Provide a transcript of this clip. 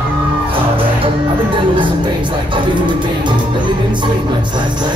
Alright, I've been dealing with some things like every human being, and really didn't sleep much last night.